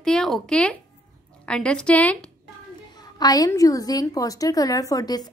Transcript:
हैं। Okay, understand. I am using poster colour for this.